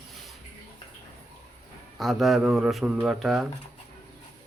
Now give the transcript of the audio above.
আদা এবং রসুন বাটা।